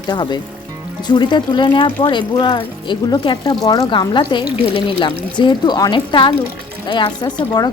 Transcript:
হবে। ঝুড়িতে তুলে নেওয়ার পর এবার এগুলোকে একটা বড় গামলাতে ঢেলে নিলাম। যেহেতু অনেকটা আলু, তাই আস্তে আস্তে বড়।